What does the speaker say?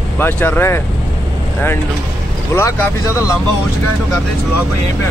बस चल रहे हैं। एंड व्लॉग काफ़ी ज़्यादा लंबा हो चुका है, तो करते हैं इस व्लॉग को यहीं पे।